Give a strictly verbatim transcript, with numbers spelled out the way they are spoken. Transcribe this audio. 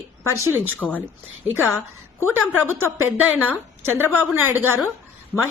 పరిశీలించుకోవాలి. ఇక కూటమి ప్రభుత్వ పెద్ద అయిన చంద్రబాబు నాయుడు గారు.